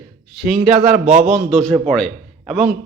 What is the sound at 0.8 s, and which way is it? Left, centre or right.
Speech, right.